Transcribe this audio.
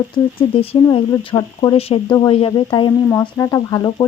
তো হচ্ছে দেশি না, এগুলো ঝট করে সেদ্ধ হয়ে যাবে, তাই আমি মশলাটা ভালো করে।